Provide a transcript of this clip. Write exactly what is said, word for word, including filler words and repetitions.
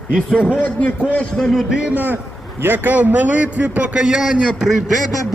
І сьогодні кожна людина, яка в молитві покаяння прийде до